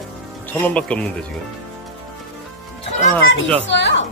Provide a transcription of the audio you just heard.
1,000원밖에 없는데 지금. 아, 보자. 있어요.